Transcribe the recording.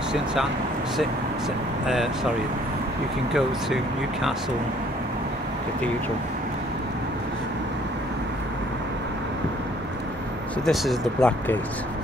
Sorry, you can go to Newcastle Cathedral. So this is the Blackgate.